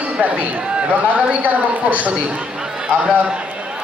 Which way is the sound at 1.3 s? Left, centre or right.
Right.